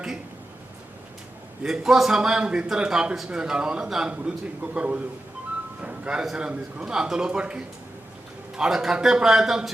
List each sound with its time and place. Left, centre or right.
1.6 s a man's voice: centre
4.1 s a man's voice: right